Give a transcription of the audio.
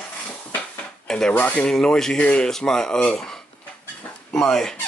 And that rocking noise you hear is my